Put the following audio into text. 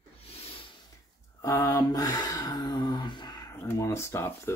I want to stop this.